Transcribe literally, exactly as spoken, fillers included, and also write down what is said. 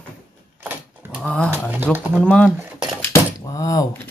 Wah, anjlok teman-teman. Wow.